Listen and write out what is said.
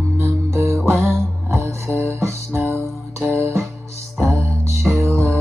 Remember when I first noticed that you.